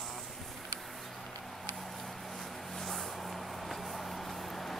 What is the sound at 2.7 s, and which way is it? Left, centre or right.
Vehicle, centre.